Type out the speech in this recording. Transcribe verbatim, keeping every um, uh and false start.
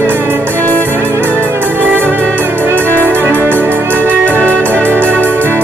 (no speech)